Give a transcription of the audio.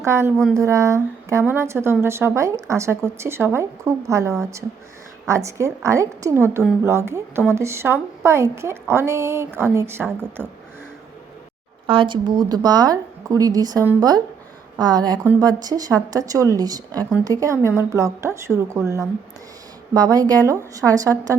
সকাল বন্ধুরা, কেমন আছো তোমরা সবাই? আশা করছি সবাই খুব ভালো আছো। আজকের আরেকটি নতুন ব্লগে তোমাদের সবাইকে অনেক অনেক স্বাগত। আজ বুধবার 20 ডিসেম্বর, আর এখন বাজছে 7:40। এখন থেকে আমি আমার ব্লগটা শুরু করলাম। বাবাই গেল 7:30।